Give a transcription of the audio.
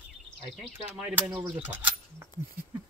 I think that might have been over the top.